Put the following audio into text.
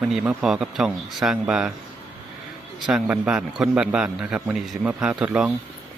มื้อนี้มาพ้อกับช่องช่างบา ช่างบ้านๆ คนบ้านๆ นะครับ มื้อนี้สิมาพาทดลอง